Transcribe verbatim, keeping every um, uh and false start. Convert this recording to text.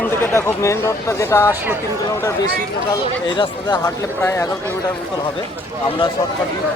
থেকে দেখো মেন রোডটা যেটা আসলো তিন কিলোমিটার বেশি টোটাল। এই রাস্তাতে হাঁটলে প্রায় এগারো কিলোমিটার মতন হবে। আমরা শর্টকাট।